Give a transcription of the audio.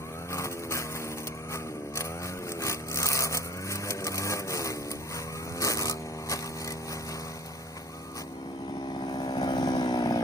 (no speech)